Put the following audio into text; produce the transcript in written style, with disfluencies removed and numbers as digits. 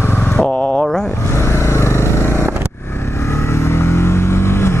All right.